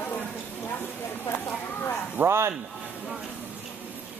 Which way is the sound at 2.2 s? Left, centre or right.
Right.